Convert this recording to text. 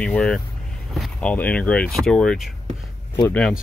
Anywhere, all the integrated storage, flip down.